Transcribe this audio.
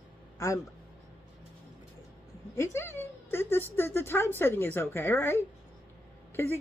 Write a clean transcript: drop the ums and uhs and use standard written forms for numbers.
The time setting is okay, right? Because